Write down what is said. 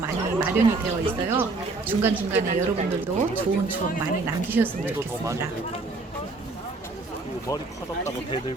많이 마련이 되어 있어요. 중간중간에 여러분들도 좋은 추억 많이 남기셨으면 좋겠습니다. 그리고 머리 커졌다고 대들고.